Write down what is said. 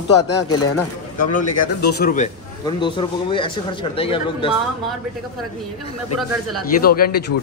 तो आते हैं अकेले है ना, तो हम लोग लेके आते हैं 200 रुपये, और उन 200 रुपये को ऐसे खर्च करते हैं कि हम लोग 10 माँ और बेटे का फर्क नहीं है कि मैं पूरा घर चलाती हूँ। ये तो हो गया आंटी झूठ।